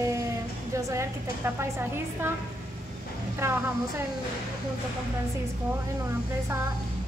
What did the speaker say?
Yo soy arquitecta paisajista, trabajamos junto con Francisco en una empresa.